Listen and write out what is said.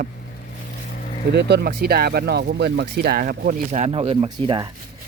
หรือต้นมักซีดาบ้านนอกผมเอิ้นมักซีดาครับคนอีสานเขาเอิ้นมักซีดา